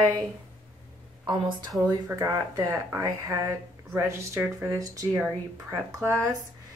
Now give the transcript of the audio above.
I almost totally forgot that I had registered for this GRE prep class.